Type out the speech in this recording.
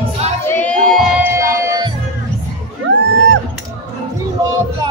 Yeah. Two wallflowers.